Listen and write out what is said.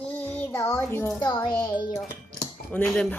어디 있어요? 오늘은.